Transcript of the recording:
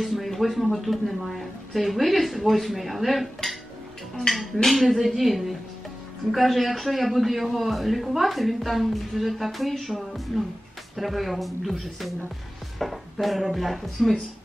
Восьмий, восьмого тут немає. Цей виріс восьмий, але він не задіяний. Він каже, якщо я буду його лікувати, він там вже такий, що, ну, треба його дуже сильно переробляти. Смисл.